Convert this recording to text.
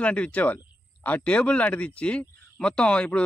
లాంటివి ఇచ్చేవాళ్ళు. ఆ టేబుల్ లాంటిది ఇచ్చి మొత్తం ఇప్పుడు.